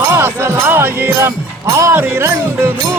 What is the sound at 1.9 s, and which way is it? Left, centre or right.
Music, right.